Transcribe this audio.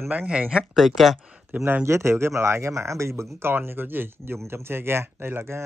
Bán hàng HTK thì hôm nay em giới thiệu cái lại cái mã bi bửng con nha cô chú gì, dùng trong xe ga. Đây là cái.